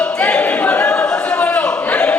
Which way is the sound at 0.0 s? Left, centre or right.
Left.